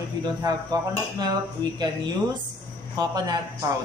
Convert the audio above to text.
If we don't have coconut milk, we can use coconut powder.